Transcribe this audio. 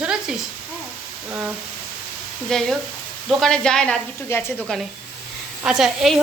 শুনেছিস? যাই হোক, দোকানে যায় না, আজকে একটু গেছে দোকানে। আচ্ছা, এই।